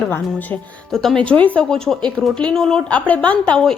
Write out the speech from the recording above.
કરવાનું છે. તો તમે જોઈ શકો છો, એક રોટલીનો લોટ આપણે બાંધતા હોય.